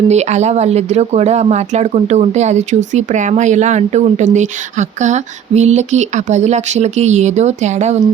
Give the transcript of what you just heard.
అలా వాళ్ళిద్దరూ కూడా మాట్లాడుకుంటూ ఉంటే అది చూసి ప్రేమ ఇలా అంటూ ఉంటుంది, అక్క వీళ్ళకి ఆ 10 లక్షలకి ఏదో తేడా.